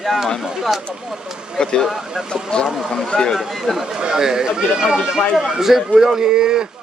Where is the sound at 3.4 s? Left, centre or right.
Centre.